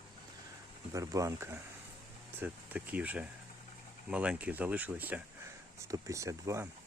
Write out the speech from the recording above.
Бербанка. Це такі вже маленькі залишилися. 152.